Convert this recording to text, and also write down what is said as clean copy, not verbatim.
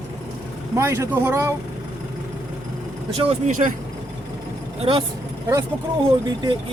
Майже догорав. Лишилось мені ще раз по кругу обійти.